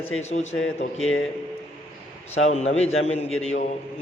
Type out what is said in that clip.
છે એ શું છે? તો કે સાવ નવી જામીનગીરીઓ.